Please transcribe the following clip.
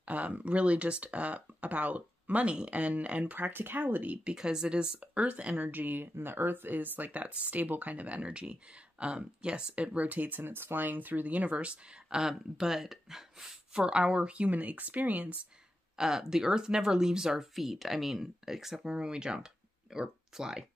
Really just about money and practicality, because it is earth energy, and the earth is like that stable kind of energy. Yes, it rotates and it's flying through the universe, but for our human experience, the earth never leaves our feet. I mean, except when we jump or fly.